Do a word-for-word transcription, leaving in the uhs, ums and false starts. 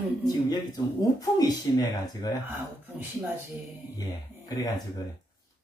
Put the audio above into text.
지금 여기 좀 우풍이 심해가지고요. 아, 우풍 심하지. 예, 그래가지고요.